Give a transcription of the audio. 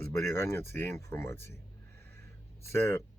Зберігання цієї інформації. Це